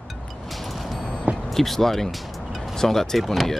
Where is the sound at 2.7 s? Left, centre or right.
Centre.